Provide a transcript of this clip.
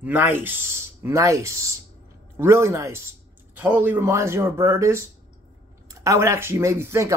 Nice. Nice. Really nice. Totally reminds me of Roberta's. I would actually maybe think I